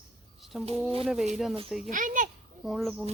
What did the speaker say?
ഇഷ്ടംപോലെ വെയിൽ വന്നപ്പോഴത്തേക്കും മുകളിൽ.